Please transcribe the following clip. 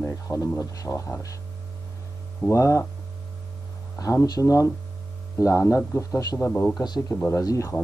یک خانم را به شوهرش. و همچنان لعنت گفته شده به او کسی که بر از این خانم.